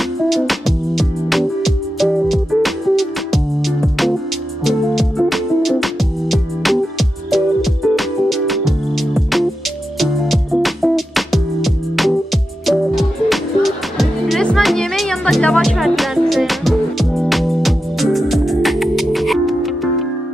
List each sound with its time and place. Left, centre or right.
0.3 s music: centre